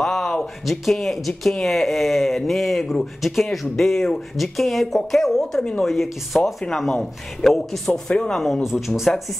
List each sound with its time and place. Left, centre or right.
0.0 s a sound: centre
0.7 s speech: centre
8.1 s speech: centre
8.6 s speech: centre